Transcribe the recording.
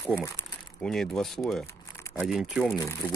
У ней два слоя. Один темный, другой.